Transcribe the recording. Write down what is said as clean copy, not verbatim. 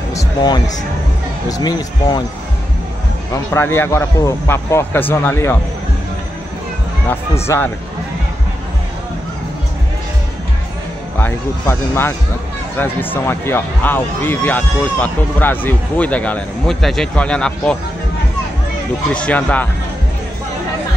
Os pôneis, os mini pôneis. Vamos pra ali agora pra porca zona ali, ó. Da Fusara. Barrigudo fazendo mais transmissão aqui, ó. Ao vivo e a cores para todo o Brasil. Cuida, galera. Muita gente olhando a porta do Cristiano da.